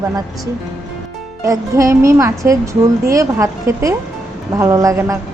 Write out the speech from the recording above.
বানাচ্ছি। একঘেয়েমি মাছের ঝোল দিয়ে ভাত খেতে ভালো লাগে না।